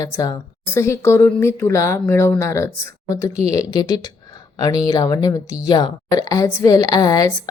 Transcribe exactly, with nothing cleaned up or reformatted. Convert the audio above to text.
याचा. असंही करून मी तुला मिळवणारच. म्हणतो की, "Get it?" आणि लावण्य म्हणते, "या." तर ॲज वेल ॲज.